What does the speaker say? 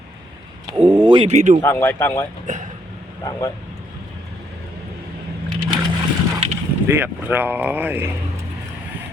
อุ้ยพี่ดู ตั้งไว้ตั้งไว้ ตั้งไว้ เรียบร้อย